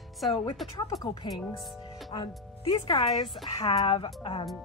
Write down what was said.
So with the tropical pinks, these guys have